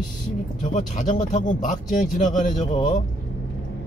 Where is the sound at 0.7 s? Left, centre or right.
Left.